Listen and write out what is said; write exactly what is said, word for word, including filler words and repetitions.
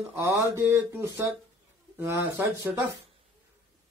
All day to such, uh, such stuff.